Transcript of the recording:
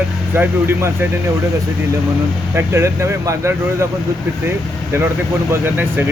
साहेब, एवढी माणसं आहेत, त्यांनी एवढं कसं दिलं म्हणून काय कळत नाही. मांजर डोळे दाखवून दूध पिते, त्याला वाटते कोण बघत नाही सगळे.